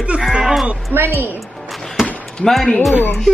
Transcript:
The song. Money. Money. Ooh.